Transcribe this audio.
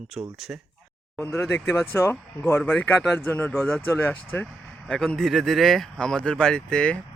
চলছে। বন্ধুরা দেখতে পাচ্ছ, ঘর বাড়ি কাটার জন্য ডজার চলে আসছে। এখন ধীরে ধীরে আমাদের বাড়িতে।